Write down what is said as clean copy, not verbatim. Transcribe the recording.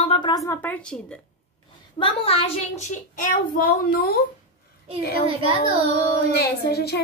Vamos pra próxima partida. Vamos lá, gente. Eu vou no escorregador. Nesse, a gente.